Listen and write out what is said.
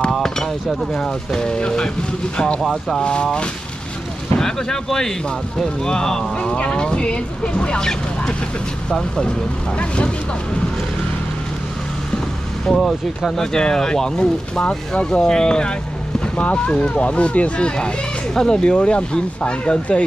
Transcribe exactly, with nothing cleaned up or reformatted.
好，看一下这边还有谁？花花早。来个小鲑鱼。马特你好。我跟你讲，那个血缘是骗不了人的啦。三粉圆台。那你都听懂。我有去看那个网络妈那个妈祖网络电视台，它的流量平常跟这。